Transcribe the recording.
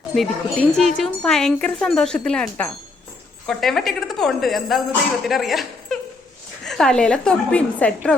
നിധിക്കുട്ടിയും ചീച്ചും ഭയങ്കര സന്തോഷത്തിലാണ് കേട്ടാ. കൊട്ടയം പറ്റിയൊക്കെ പോണ്ട്, എന്താണെന്ന് ദൈവത്തിനറിയാം. തലയിലെ തൊപ്പിയും സെറ്ററും.